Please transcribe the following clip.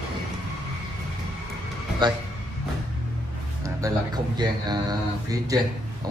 Đây là cái không gian phía trên.